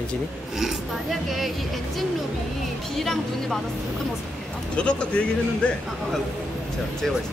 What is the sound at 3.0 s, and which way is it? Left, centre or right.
Speech, centre.